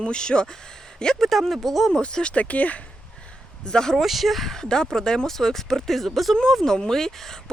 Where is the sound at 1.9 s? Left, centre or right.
Left.